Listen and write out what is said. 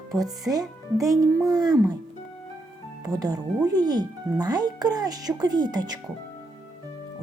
Бо це день мами. Подарую їй найкращу квіточку.